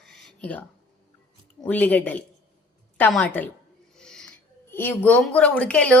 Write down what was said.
ఇక ఉల్లిగడ్డలు, టమాటాలు. ఈ గోంగూర ఉడికేలో.